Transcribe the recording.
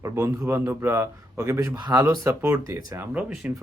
ওর বন্ধু বান্ধবরা ওকে বেশ ভালো সাপোর্ট দিয়েছে। আমরাও বেশ।